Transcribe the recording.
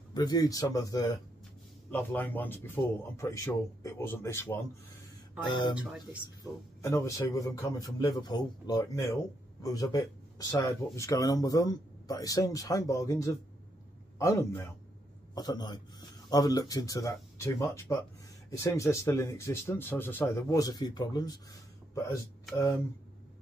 Reviewed some of the Love Lane ones before. I'm pretty sure it wasn't this one. I haven't tried this before. And obviously with them coming from Liverpool, like Neil, it was a bit sad what was going on with them. But it seems Home Bargains have owned them now. I don't know. I haven't looked into that too much, but it seems they're still in existence. So as I say, there was a few problems, but as